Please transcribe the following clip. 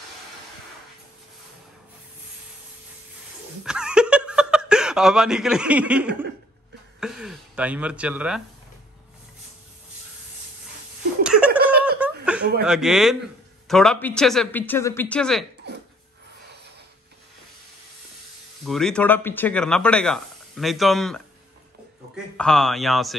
हवा निकली। टाइमर चल रहा है। अगेन थोड़ा पीछे से, पीछे से, पीछे से गुरी, थोड़ा पीछे करना पड़ेगा, नहीं तो हम ओके। हाँ यहाँ से।